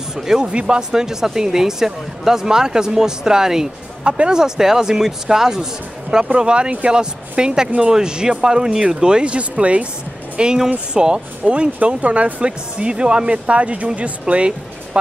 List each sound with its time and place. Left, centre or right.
0.4 s speech: right